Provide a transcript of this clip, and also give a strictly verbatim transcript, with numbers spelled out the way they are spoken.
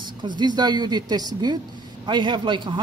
Because this diode, it tastes good. I have like a